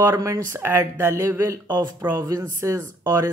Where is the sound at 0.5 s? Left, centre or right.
Right.